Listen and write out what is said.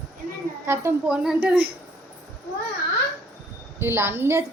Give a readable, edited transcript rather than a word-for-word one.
కట్టం పోనంటది. ఇలా అన్నీ.